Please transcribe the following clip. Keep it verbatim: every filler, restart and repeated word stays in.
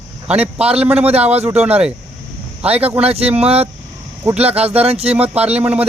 आणि पार्लमेंटमध्ये आवाज उठवणार आहे. आहे का कुणाची हिंमत? कुठल्या खासदारांची हिंमत पार्लमेंटमध्ये?